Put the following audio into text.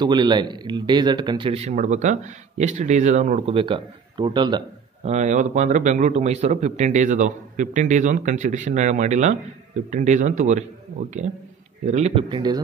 ತಗೊಲಿಲ್ಲ. ಇಲ್ಲಿ days at consideration ಮಾಡ್ಬೇಕಾ, ಎಷ್ಟು ಡೇಸ್ ಅದಾವೆ ನೋಡ್ಕೋಬೇಕಾ ಟೋಟಲ್ದ. ಯಾವುದಪ್ಪ ಅಂದ್ರೆ ಬೆಂಗಳೂರು ಟು ಮೈಸೂರು 15 ಡೇಸ್ ಅದಾವೆ. 15 ಡೇಸ್ ಒಂದು ಕನ್ಸಿಡ್ರೇಷನ್ ಮಾಡಿಲ್ಲ, 15 ಡೇಸ್ ಒಂದು ತಗೋರಿ. ಓಕೆ, ಇದರಲ್ಲಿ 15 ಡೇಸ್.